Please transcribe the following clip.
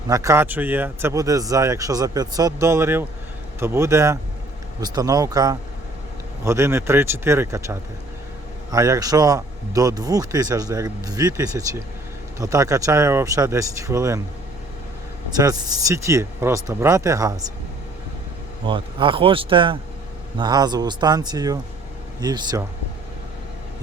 Накачує. Це буде якщо за 500 доларів, то буде установка години 3-4 качати. А якщо до 2000, як 2000, то та качає взагалі 10 хвилин. Це з сіті просто брати газ. От. А хочете на газову станцію і все.